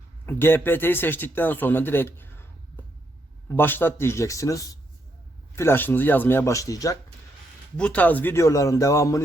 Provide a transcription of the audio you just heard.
GPT'yi seçtikten sonra direkt başlat diyeceksiniz. Flash'ınızı yazmaya başlayacak. Bu tarz videoların devamını